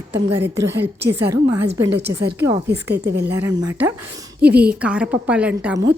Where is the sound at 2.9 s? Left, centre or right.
Right.